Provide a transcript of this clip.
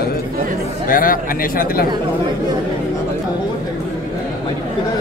വേറെ അന്വേഷണത്തിലാണ്.